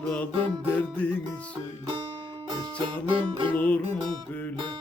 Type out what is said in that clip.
Murad'ım derdini söyle. Canım olur mu böyle?